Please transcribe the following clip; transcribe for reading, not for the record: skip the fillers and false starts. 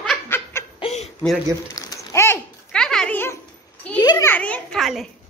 मेरा गिफ्ट। ए क्या खा रही है? खीर खा रही है, खा ले।